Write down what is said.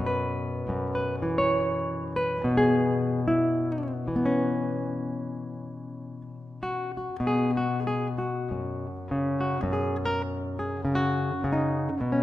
(no speech)